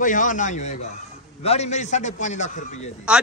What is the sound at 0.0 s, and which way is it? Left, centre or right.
A man's voice, left.